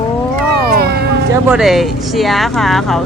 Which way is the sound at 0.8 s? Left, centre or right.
Right.